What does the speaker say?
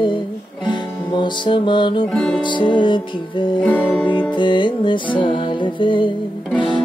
मौसमां नूं पुछ किवें बीते ने साल वे।